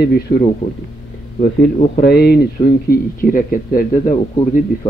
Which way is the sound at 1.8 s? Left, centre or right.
Left.